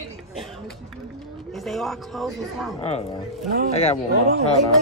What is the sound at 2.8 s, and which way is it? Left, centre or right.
Speech, left.